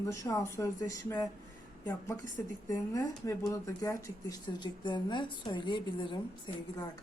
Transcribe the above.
Şu an sözleşme yapmak istediklerini ve bunu da gerçekleştireceklerini söyleyebilirim sevgili arkadaşlar.